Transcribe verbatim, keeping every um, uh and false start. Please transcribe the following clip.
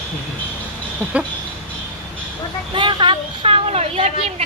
แม่ครับ ข้าวอร่อยยอดเยี่ยมกัน